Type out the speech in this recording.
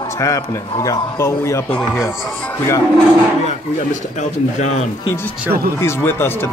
What's happening? We got Bowie up over here. We got Mr. Elton John. He's just chilling. He's with us today.